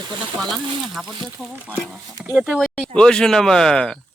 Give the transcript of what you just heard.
কলা হয়নি, হাবড় দিয়ে খাবো পরে। এতে ওই ও সোনামা।